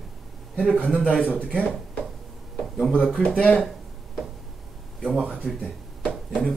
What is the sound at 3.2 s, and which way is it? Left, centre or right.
Speech, left.